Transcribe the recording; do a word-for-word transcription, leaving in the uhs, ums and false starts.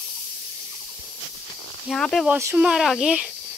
यहाँ पे वॉशरूम और आगे।